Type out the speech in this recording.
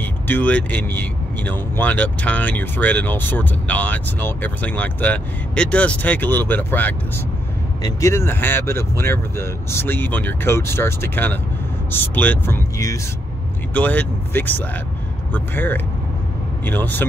You do it and you know, wind up tying your thread in all sorts of knots and everything like that. It does take a little bit of practice. And get in the habit of whenever the sleeve on your coat starts to kind of split from use, go ahead and fix that, repair it. You know, some